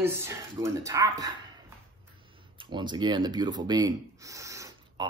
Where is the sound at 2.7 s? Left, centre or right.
Centre.